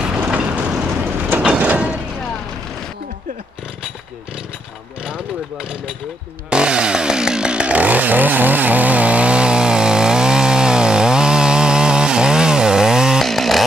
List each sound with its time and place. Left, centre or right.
0.3 s vehicle: centre
1.4 s sliding door: right
5.0 s vehicle: centre
6.5 s chainsaw: centre
13.2 s chainsaw: centre